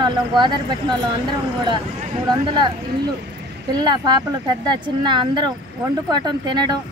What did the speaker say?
వాళ్ళం, గోదావరి పట్టిన వాళ్ళం అందరం కూడా 300 ఇల్లు, పిల్ల పాపలు పెద్ద చిన్న అందరం వండుకోవటం, తినడం.